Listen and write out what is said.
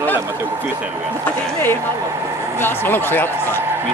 Molemmat joku kysely. Ei halua. Haluatko jatkaa?